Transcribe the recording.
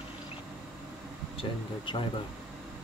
Change the driver.